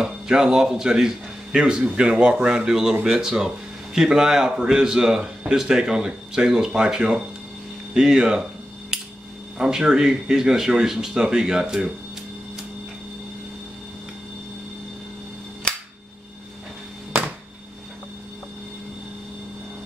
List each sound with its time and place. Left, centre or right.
0.0 s a man's voice: centre
9.6 s a man's voice: centre
15.7 s cap gun: centre